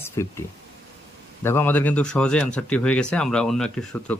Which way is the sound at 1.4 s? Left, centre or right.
Centre.